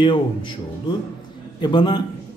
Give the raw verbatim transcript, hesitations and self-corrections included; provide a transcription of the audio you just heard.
Y olmuş oldu. E bana